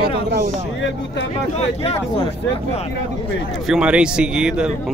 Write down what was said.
Filmarei em seguida.